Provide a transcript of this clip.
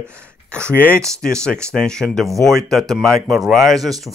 creates this extension, the void that the magma rises to